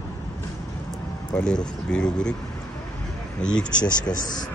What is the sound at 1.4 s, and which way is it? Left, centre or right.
Speech, centre.